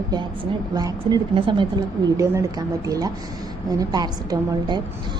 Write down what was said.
Vaccine എടുക്കുന്ന സമയത്തുള്ള video ഒന്നും എടുക്കാൻ പറ്റിയില്ല. അങ്ങനെ പാരസെറ്റമോളുടെ.